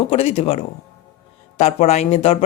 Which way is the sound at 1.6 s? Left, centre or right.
Left.